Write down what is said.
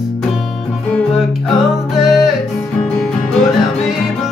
For what comes next. Lord, help me.